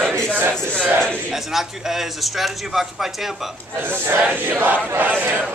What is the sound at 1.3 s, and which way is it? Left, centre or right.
Speech, centre.